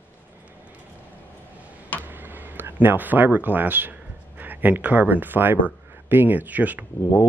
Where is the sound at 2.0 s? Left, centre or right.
Right.